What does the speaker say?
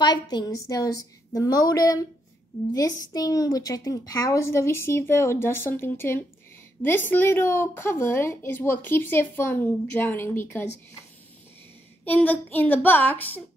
Five things. There was the modem, this thing, which I think powers the receiver or does something to it. This little cover is what keeps it from drowning, because in the box,